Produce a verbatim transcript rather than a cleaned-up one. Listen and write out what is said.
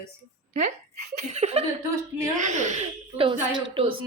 হ্যাঁ, টোস্ট নিও না তো? Toast, toast.